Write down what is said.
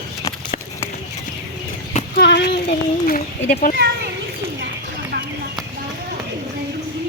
হ্যাঁ, আমি এটা নিব। এটা।